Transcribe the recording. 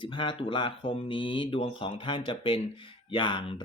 15 ตุลาคมนี้ดวงของท่านจะเป็นอย่าง